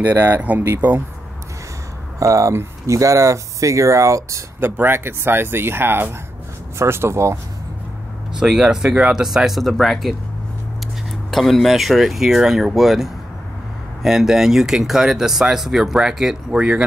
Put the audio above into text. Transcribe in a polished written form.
It at Home Depot. You gotta figure out the bracket size that you have first of all. So you gotta figure out the size of the bracket. Come and measure it here on your wood, and then you can cut it the size of your bracket where you're gonna.